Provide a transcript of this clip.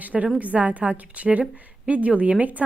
Güzel takipçilerim, videolu yemek.